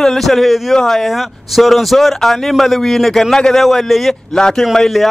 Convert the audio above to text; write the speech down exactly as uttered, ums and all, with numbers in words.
La shalheediyo hayaha Soronsoor ani madawiine kanagade waa leeye, laakiin may.